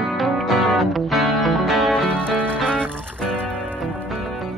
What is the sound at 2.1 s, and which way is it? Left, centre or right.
Music, left.